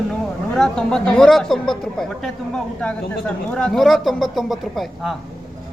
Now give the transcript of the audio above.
190. 190 ರೂಪಾಯಿ. ಹೊಟ್ಟೆ ತುಂಬ ಊಟ ಆಗುತ್ತೆ ಸರ್. 199 ರೂಪಾಯಿ. ಹಾಂ.